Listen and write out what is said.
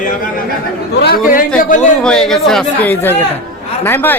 গরুতে গরু হয়ে গেছে আজকে এই জায়গাটা। নাইম ভাই।